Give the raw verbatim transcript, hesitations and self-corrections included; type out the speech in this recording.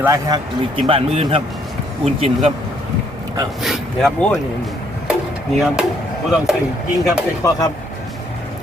ร้ายครับมีกินบ้านมื้ออื่นครับ อุ่นกินครับ อ้าวนี่ครับโอ้ยนี่ นี่ครับไม่ต้องใส่กิ้งครับใส่ข้อครับ